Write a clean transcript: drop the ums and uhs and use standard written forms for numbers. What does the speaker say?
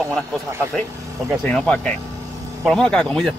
Unas cosas así, porque si no, ¿para qué? Por lo menos que la comida